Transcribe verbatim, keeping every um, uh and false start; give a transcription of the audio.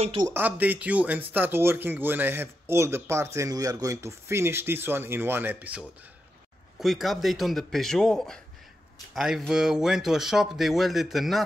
Going to update you and start working when I have all the parts, and we are going to finish this one in one episode. Quick update on the Peugeot. I've uh, went to a shop, they welded a nut.